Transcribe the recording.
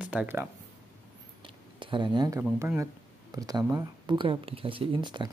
Instagram. Caranya gampang banget. Pertama, buka aplikasi Instagram.